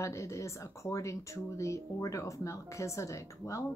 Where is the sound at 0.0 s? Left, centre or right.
Left.